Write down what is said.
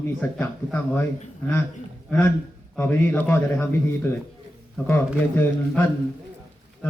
มีสัจจะที่ตั้งไว้นะเพราะฉะนั้นต่อไปนี้เราก็จะได้ทำพิธีเปิด แล้วก็เรียนเชิญท่าน